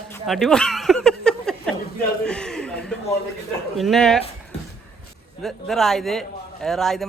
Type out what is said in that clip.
അടിപൊളി. പിന്നെ ഇത് റായിദ്. റായിദ്.